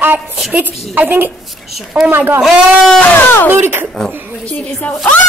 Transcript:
I think, oh my god. Oh! Ludicrous. Jake, is that what? Oh!